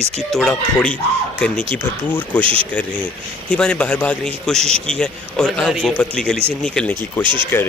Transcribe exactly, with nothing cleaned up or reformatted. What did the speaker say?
की तोड़ा फोड़ी करने की भरपूर कोशिश कर रहे हैं। हिबा ने बाहर भागने की कोशिश की है और अब वो पतली गली से निकलने की कोशिश कर रहे हैं।